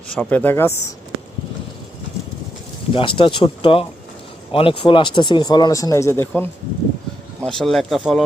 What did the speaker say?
সফেদা গাছ, গাছটা ছোট্ট, অনেক ফুল আসতেছে কিন্তু ফলন আসে না। এই যে দেখুন মাশাআল্লাহ একটা ফল।